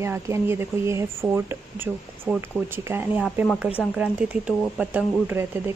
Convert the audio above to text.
आके। एंड ये देखो, ये है फोर्ट, जो फोर्ट कोची का है। एंड यहाँ पे मकर संक्रांति थी तो वो पतंग उड़ रहे थे, देख।